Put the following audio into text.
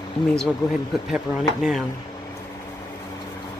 May as well go ahead and put pepper on it now.